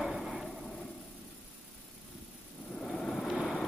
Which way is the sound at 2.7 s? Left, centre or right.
Centre.